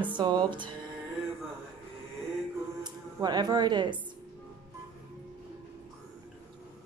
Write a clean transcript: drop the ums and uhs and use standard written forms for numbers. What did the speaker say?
Solved. Whatever it is.